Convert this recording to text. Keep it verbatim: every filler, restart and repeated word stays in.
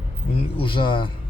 Уже.